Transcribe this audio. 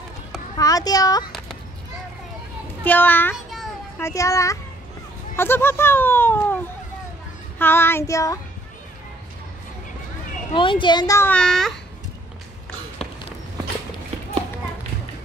好丢，丢啊，好丢啦，好多泡泡哦。好啊，你丢。我你捡得到吗？